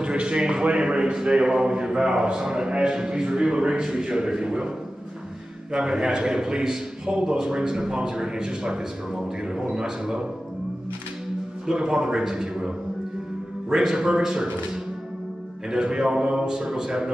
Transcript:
To exchange wedding rings today along with your vows. I'm going to ask you to please reveal the rings to each other, if you will. And I'm going to ask you to please hold those rings in the palms of your hands just like this for a moment together. Hold them nice and low. Look upon the rings, if you will. Rings are perfect circles. And as we all know, circles have no